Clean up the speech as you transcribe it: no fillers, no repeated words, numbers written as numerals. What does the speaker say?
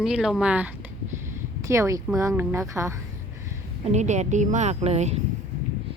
นี่เรามา เที่ยวอีกเมืองหนึ่งนะคะ วันนี้แดดดีมากเลย